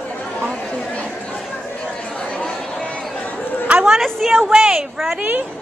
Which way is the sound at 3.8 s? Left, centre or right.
Centre.